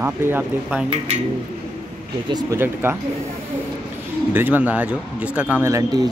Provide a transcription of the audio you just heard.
यहाँ पे आप देख पाएंगे कि ये KHS project का ब्रिज बन रहा है जो जिसका काम LNT।